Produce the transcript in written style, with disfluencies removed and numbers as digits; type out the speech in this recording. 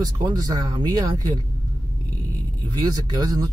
Escondes a mí, Ángel. Y fíjese que a veces no.